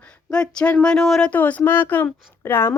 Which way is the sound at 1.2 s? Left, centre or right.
Left.